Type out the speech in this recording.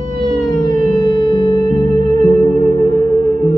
(no speech)